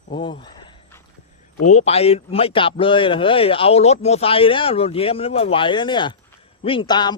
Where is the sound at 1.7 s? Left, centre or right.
Centre.